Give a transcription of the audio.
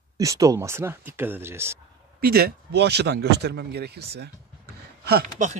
Üstte olmasına dikkat edeceğiz. Bir de bu açıdan göstermem gerekirse. Bakın.